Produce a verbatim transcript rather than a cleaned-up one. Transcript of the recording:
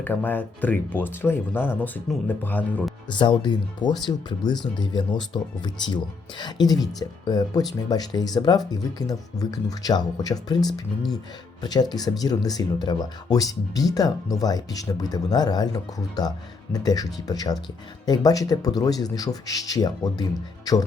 Яка має три постріли, і вона наносить, ну, непоганий урон. За один постріл приблизно дев'яносто в тіло. І дивіться, е, потім, як бачите, я їх забрав і викинув, викинув чагу. Хоча, в принципі, мені перчатки Саб-Зіро не сильно треба. Ось біта, нова епічна бита, вона реально крута, не те, що ті перчатки. Як бачите, по дорозі знайшов ще один чорний.